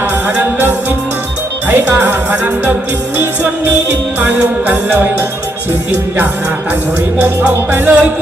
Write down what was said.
พนันเลิกกินไผกล้าพนันเลิกกินมีส่วนมีดินมาลงกันเลยสิกินอยากหน้าตาเฉยมองเข้าไปเลย.